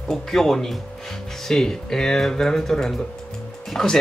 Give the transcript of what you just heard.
Occhioni. Sì, è veramente orrendo. Che cos'è?